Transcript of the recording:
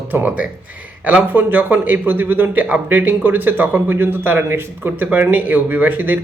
তথ্য মতে। Alarm phone যখন এই প্রতিবেদনটি আপডেটিং করেছে তখন পর্যন্ত তারা নিশ্চিত করতে পারেনি এই অভিবাসীদের।